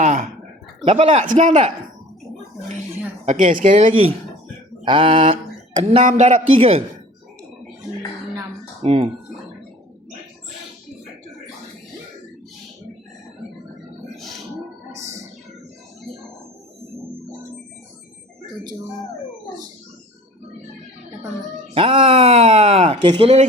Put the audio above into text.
Dapat tak? Senang tak? Okey, sekali lagi. 6 darab 3. 6. 7. 18. Okey, sekali lagi.